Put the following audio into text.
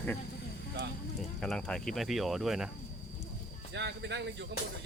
นี่กำลังถ่ายคลิปให้พี่อ๋อด้วยนะ ย่าขึ้นไปนั่งอยู่ข้างบน.